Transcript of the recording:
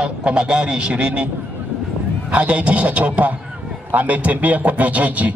Kwa magari 20, hajaitisha chopa, ametembea kwa vijiji.